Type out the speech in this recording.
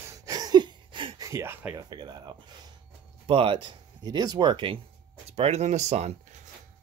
Yeah, I gotta figure that out. But it is working. It's brighter than the sun.